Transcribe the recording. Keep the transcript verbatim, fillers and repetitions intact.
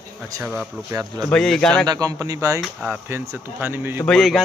अच्छा बा, आप लोग प्यार दुलार तो भैया, ये गाना- चंदा कंपनी बाई आ फेन से तूफानी म्यूजिक। तो भैया, ये गाना।